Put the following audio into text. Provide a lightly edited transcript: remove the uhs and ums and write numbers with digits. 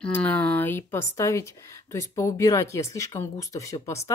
И поставить, то есть поубирать. Я слишком густо все поставила.